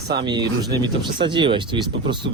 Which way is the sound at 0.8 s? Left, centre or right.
Centre.